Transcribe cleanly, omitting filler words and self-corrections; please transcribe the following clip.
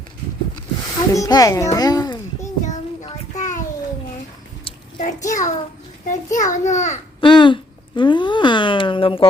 เป็นแพ้อย่างเนี้ย ที่นมตัวใจนะ ตัวเที่ยวตัวเที่ยวเนาะ อืม นมก